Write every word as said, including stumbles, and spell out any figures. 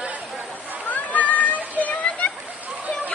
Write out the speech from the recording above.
Mama, can you look at